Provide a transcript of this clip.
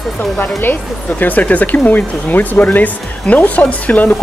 São guarulhenses? Eu tenho certeza que muitos, muitos guarulhenses, não só desfilando.